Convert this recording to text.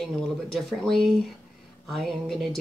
A little bit differently. I am going to